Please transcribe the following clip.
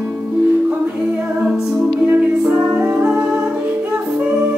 Komm her zu mir, Geselle, hier.